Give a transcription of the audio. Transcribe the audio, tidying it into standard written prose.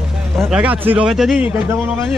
Ragazzi, dovete dire che devono venire.